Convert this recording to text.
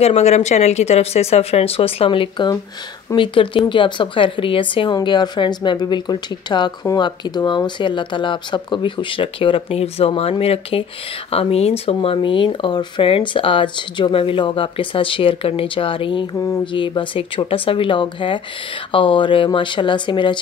गर्मा गर्म चैनल की तरफ से सब फ्रेंड्स को अस्सलाम वालेकुम। उम्मीद करती हूँ कि आप सब खैर खैरियत से होंगे और फ्रेंड्स मैं भी बिल्कुल ठीक ठाक हूँ। आपकी दुआओं से अल्लाह ताला आप सबको भी खुश रखे और अपनी हिफ्ज़ व अमान में रखे, आमीन सुम्मा आमीन। और फ्रेंड्स आज जो मैं व्लॉग आपके साथ शेयर करने जा रही हूँ ये बस एक छोटा सा व्लॉग है और माशाल्लाह से मेरा।